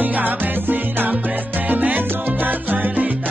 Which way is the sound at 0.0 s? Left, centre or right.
Right.